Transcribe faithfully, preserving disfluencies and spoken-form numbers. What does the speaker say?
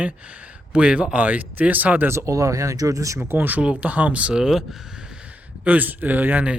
Bu evə aiddir. Sadəcə olaraq, yəni gördüyünüz kimi qonşuluqda hamısı öz e, yəni.